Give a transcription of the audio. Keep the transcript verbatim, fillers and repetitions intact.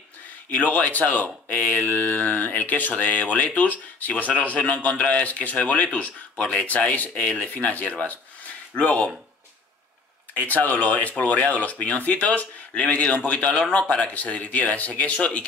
Y luego he echado el, el queso de boletus. Si vosotros no encontráis queso de boletus, pues le echáis el de finas hierbas. Luego he echado, lo, espolvoreado los piñoncitos, le he metido un poquito al horno para que se derritiera ese queso y